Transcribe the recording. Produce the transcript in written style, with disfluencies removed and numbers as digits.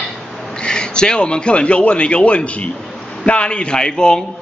所以我们课本就问了一个问题：纳莉台风。